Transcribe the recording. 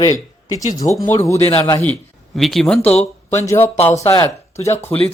तिची झोप मोड होऊ देणार नाही. विकी म्हणतो, पण जेव्हा पावसाळ्यात तुझ्या खोलीत.